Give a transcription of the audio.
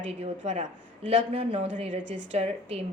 DDO દ્વારા લગ્ન નોંધણી રજિસ્ટર ટીમ.